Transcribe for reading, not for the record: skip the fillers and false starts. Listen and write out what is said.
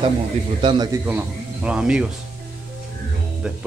Estamos disfrutando aquí con los amigos. Después.